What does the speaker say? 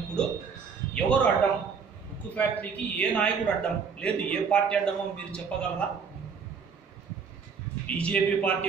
ఇప్పుడు ఎవరు అడ్డం? ఉక్కు ఫ్యాక్టరీకి ఏ నాయకుడు అడ్డం లేదు, ఏ పార్టీ అడ్డమో మీరు చెప్పగలరా? BJP party.